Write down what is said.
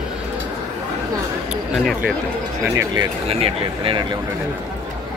నన్ను ఎట్లా ఎత్తు, నన్ను ఎట్లా ఎత్తు, నన్ను ఎట్లా ఎత్తు, నేను ఎట్లా ఉంటాను.